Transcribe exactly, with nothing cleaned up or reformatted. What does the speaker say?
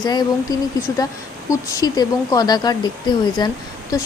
যায় এবং তিনি কিছুটা কুৎসিত এবং কদাকার দেখতে হয়ে যান। তো।